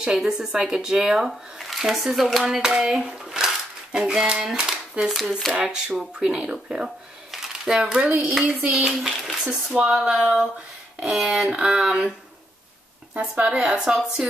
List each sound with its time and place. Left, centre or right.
0.0 s speech: centre
8.3 s dishes: centre
8.8 s speech: centre
13.1 s speech: centre